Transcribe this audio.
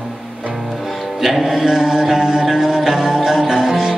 랄라라라라라라.